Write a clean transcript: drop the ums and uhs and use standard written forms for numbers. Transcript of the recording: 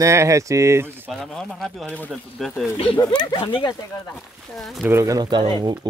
Necesito. Uy, si pasa mejor, más rápido salimos de este. Amiga, ¿te acordás? Yo creo que no está don Hugo.